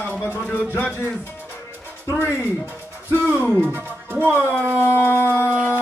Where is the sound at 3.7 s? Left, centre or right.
Right.